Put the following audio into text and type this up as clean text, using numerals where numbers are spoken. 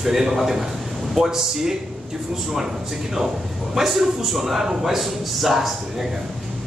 Diferente da matemática. Pode ser que funcione, pode ser que não. Mas se não funcionar, não vai ser um desastre, né, cara?